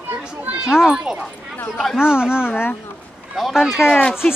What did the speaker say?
No, да. Только.